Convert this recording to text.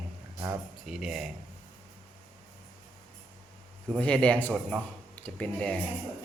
ครับ สีแดง คือไม่ใช่แดงสดเนาะจะเป็นแดง